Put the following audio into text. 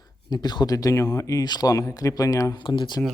Не підходить до нього. І шланги, кріплення кондиціонера.